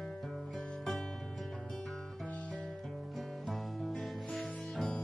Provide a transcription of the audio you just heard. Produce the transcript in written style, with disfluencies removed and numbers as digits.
(no speech)